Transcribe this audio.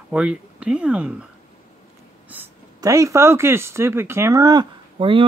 Where you, damn. Stay focused, stupid camera. Where you